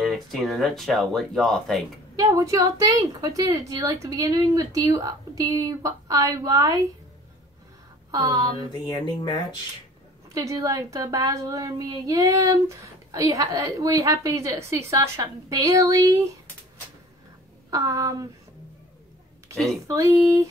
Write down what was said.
NXT in a nutshell. What y'all think? Yeah, what y'all think? What did you like the beginning with DIY? The ending match. Did you like the Baszler and Mia Yim? Were you happy to see Sasha Bayley? Keith Lee.